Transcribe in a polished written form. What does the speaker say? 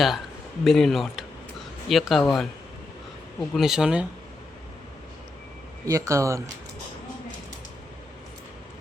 Benny not 51, 1951.